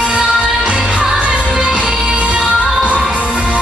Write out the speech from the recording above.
Behind me.